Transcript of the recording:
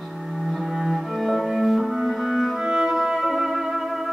(no speech)